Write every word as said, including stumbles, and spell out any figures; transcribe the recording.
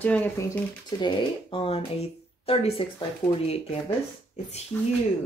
Doing a painting today on a thirty-six by forty-eight canvas. It's huge.